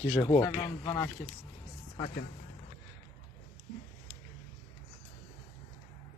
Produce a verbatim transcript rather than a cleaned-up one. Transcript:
Że chłopie. Stawiam dwanaście z, z hakiem.